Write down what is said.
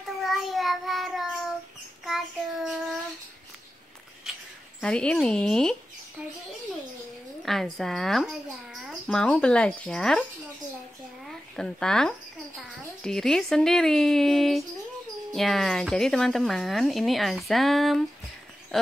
Warahmatullahi wabarakatuh. Hari ini Azam mau belajar tentang diri sendiri. Ya, jadi teman-teman, ini Azam.